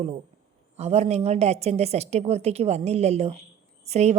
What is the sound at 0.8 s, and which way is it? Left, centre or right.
A woman's voice, right.